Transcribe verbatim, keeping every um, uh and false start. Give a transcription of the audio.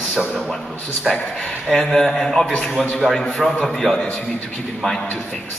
So no one will suspect. And, uh, and obviously, once you are in front of the audience, you need to keep in mind two things.